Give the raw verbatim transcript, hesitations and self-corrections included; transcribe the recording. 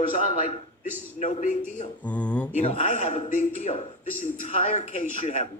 On like this is no big deal. Mm-hmm. You know, I have a big deal. This entire case should have.